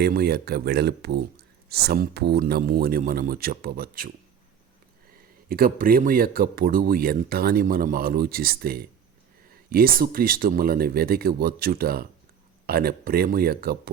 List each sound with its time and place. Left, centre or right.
0.0 s speech: right
5.5 s speech: right